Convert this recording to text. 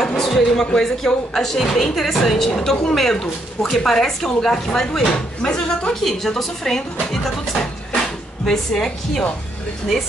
Me sugeriu uma coisa que eu achei bem interessante. Eu tô com medo, porque parece que é um lugar que vai doer. Mas eu já tô aqui, já tô sofrendo e tá tudo certo. Vai ser aqui, ó. Nesse